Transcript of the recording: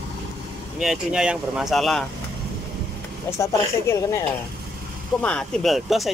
Ini ECU-nya yang bermasalah. Starter sikil kena ya. Kok mati beldos.